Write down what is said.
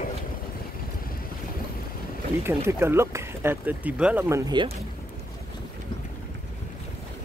We can take a look at the development here.